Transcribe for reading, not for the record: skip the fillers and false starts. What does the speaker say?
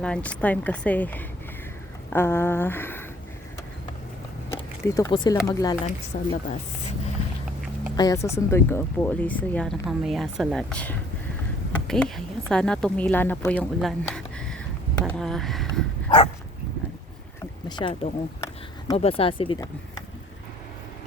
Lunch time kasi dito po sila magla-lunch sa labas. Kaya susunduin ko po ulit siya mamaya sa lunch. Okay, ayan. Sana tumila na po yung ulan para masyadong mabasa si Bidang.